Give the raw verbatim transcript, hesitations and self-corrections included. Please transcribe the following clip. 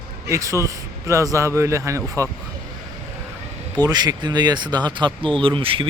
Egzoz biraz daha böyle hani ufak boru şeklinde gelse daha tatlı olurmuş gibi.